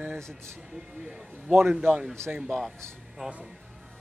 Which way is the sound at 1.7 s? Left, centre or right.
Right.